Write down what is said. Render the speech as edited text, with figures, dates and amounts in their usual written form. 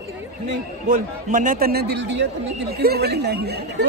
नहीं बोल, मन्ना तन्ने दिल दिया, तन्ने दिल की वो वाली लाइन।